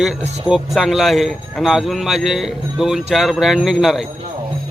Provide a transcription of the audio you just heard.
Scope चांगला आहे आणि अजून माझे 2-4 ब्रँड निघणार आहेत.